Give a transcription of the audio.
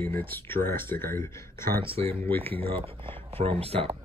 It's drastic. I constantly am waking up from stop.